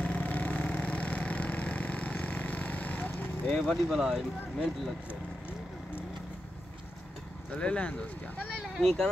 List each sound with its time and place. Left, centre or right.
0.0 s vehicle: left
3.4 s speech: centre
3.9 s speech: centre
7.5 s speech: centre